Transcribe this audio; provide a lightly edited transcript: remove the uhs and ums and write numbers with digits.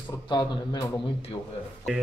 Sfruttato nemmeno l'uomo in più.